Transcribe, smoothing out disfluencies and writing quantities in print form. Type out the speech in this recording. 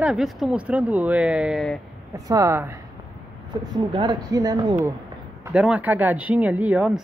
Primeira vez que estou mostrando esse lugar aqui, né? Deram uma cagadinha ali, ó.